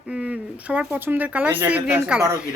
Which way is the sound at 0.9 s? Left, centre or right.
Right.